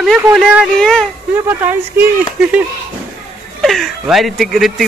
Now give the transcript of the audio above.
ये खोलेगा नहीं है, ये पता है इसकी। भाई ऋतिक।